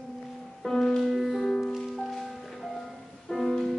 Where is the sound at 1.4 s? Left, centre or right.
Centre.